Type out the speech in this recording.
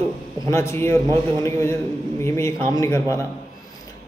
होना चाहिए और मर्द होने की वजह से ये मैं ये काम नहीं कर पा रहा।